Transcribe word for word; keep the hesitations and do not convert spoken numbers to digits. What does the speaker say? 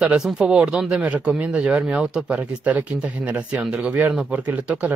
Tardes, un favor, ¿dónde me recomienda llevar mi auto para que esté la quinta generación del gobierno? Porque le toca la